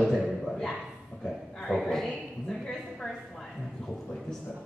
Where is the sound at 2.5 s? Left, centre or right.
Centre.